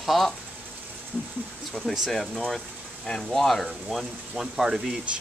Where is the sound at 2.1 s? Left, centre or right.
Centre.